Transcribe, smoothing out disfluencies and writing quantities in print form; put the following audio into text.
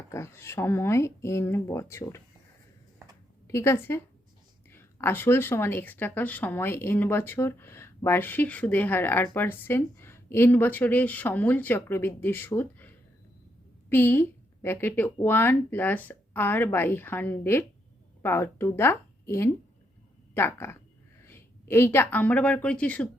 টাকা, সময় এন বছর। ঠিক আছে? আসল সমান এক্স টাকা, সময় এন বছর, বার্ষিক সুদের হার আর পার্সেন্ট, এন বছরের সমূল চক্রবৃদ্ধি সুদ পি ব্র্যাকেটে 1 plus r by 100 power to the n টাকা। এইটা আমরা বার করেছি সূত্র।